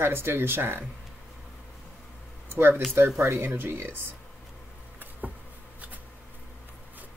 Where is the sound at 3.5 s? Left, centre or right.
Right.